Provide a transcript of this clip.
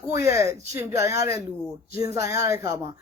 ကိုယ့်ရဲ့ယှဉ်ပြိုင်ရတဲ့လူကိုရင်ဆိုင်ရတဲ့အခါမှာ။